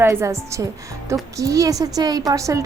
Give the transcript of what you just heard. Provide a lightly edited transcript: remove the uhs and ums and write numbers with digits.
আসছে। তো কি এসেছে এই পার্সেলটা?